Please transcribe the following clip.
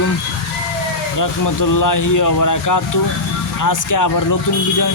রহমতুল্লাহি ওবারাকাতু। আজকে আবার নতুন ভিডিও।